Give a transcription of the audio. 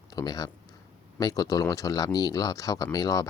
ถูกไหมครับ ไม่กดตัวลงมาชนรับนี้อีกรอบเท่ากับไม่ล่อ